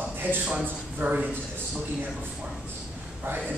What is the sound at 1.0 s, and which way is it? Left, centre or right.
Speech, right.